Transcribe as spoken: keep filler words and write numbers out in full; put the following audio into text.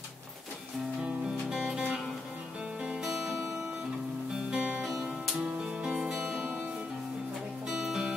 (no speech)